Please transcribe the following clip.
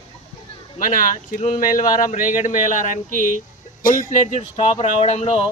మన చిలుమూరు మైలవరం, రేగడి మైలారానికి full fledged stop రావడంలో.